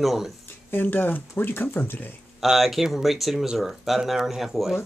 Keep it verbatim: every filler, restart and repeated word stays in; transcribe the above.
Norman. And uh, where'd you come from today? I came from Bates City, Missouri, about an hour and a half away. Well,